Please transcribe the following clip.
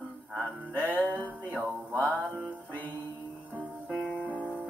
Under the old wattle tree.